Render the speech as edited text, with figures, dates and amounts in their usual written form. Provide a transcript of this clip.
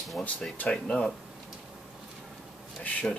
Once they tighten up, I should